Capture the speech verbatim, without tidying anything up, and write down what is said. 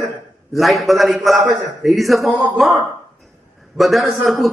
Light બધાને equal આપે છે. It is a form of God. બધાને સરખું.